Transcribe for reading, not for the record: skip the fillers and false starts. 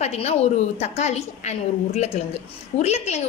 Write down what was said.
பார்த்தீங்கன்னா ஒரு தக்காளி அண்ட் ஒரு உருளைக்கிழங்கு. உருளைக்கிழங்கு.